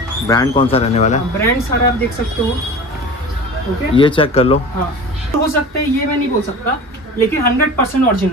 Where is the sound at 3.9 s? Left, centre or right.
Centre.